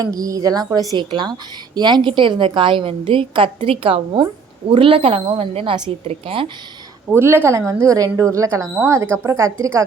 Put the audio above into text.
இதெல்லாம் கூட சேர்க்கலாம். என்கிட்ட இருந்த காய் வந்து கத்திரிக்காவும் உருளைக்கிழங்கும் வந்து நான் சேர்த்துருக்கேன். உருளைக்கிழங்கு வந்து ஒரு 2 உருளைக்கிழங்கும், அதுக்கப்புறம் கத்திரிக்காய்.